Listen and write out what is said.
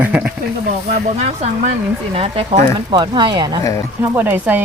เพิ่นก็บอกว่าบ่งามสั่งมันจังซี่นะแต่ขอให้มันปลอดภัยอะนะ เออ เฮาบ่ได้ใส่